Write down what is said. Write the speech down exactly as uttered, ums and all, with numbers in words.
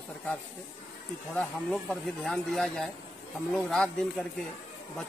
सरकार से कि थोड़ा हम लोग पर भी ध्यान दिया जाए। हम लोग रात दिन करके।